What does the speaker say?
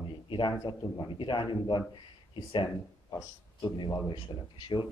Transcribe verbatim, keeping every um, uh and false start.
Mi irányzatunkban, a mi irányunkban, hiszen azt tudnivaló, és önök is jól.